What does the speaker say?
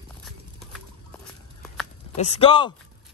Let's go.